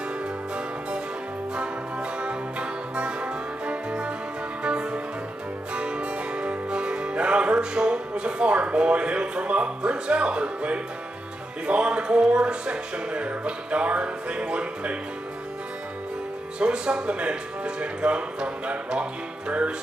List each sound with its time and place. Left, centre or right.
1.5 s music: centre
16.5 s music: right